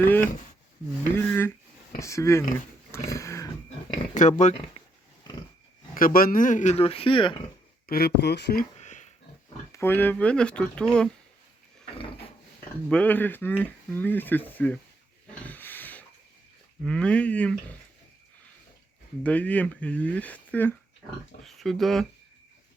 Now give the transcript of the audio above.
Є білі свині. Кабани і лохи, перепрошую, появились тут у березні місяці. Ми їм даємо їсти сюди.